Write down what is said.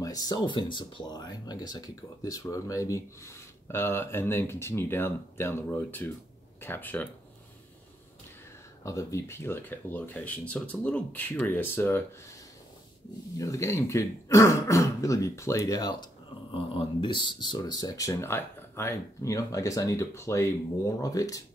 Myself in supply. I guess I could go up this road maybe, and then continue down the road to capture other VP locations. So it's a little curious. You know, the game could really be played out on this sort of section. I guess I need to play more of it.